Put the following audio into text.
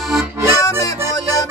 Ya me voy, ya.